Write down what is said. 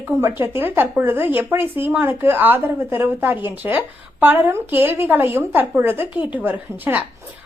இருக்கும் பட்சத்தில் தற்பொழுது எப்படி சீமானுக்கு ஆதரவு தெரிவித்தார் என்று பலரும் கேள்விகளையும் தற்பொழுது கேட்டு வருகின்றனர்.